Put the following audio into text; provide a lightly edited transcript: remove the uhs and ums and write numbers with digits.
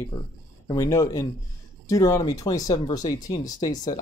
And we note in Deuteronomy 27, verse 18, it states that